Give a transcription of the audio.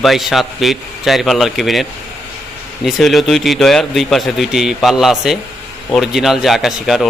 By 7 fit 4 পাল্লার cabinet. নিচে হইল দুইটি ডয়ার, দুই পাশে দুইটি পাল্লা আছে। অরিজিনাল যে আকাশি কাঠ।